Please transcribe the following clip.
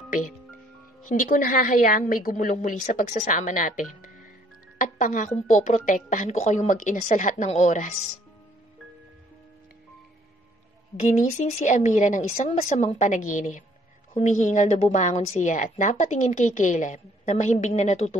Hindi ko na hahayaang may gumulong muli sa pagsasama natin. At pangakong poprotektahan ko kayong mag-ina sa lahat ng oras. Ginising si Amira ng isang masamang panaginip. Humihingal na bumangon siya at napatingin kay Caleb na mahimbing na natutulog.